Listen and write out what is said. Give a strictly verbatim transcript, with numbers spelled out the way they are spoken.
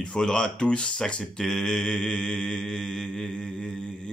Il faudra tous s'accepter.